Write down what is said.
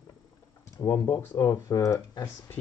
One box of SP